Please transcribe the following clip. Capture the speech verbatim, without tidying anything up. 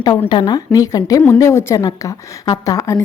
ఉంటానా, నీకంటే ముందే వచ్చానక్క అత్త అని.